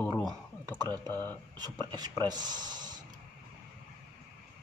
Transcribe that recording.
Atau kereta Super Express.